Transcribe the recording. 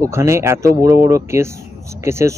ওখানে এত বড় বড় কেসের।